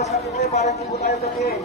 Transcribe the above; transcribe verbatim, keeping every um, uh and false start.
Po kayo para hindi po tayo gabihin.